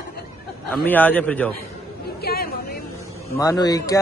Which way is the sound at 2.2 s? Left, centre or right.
Left.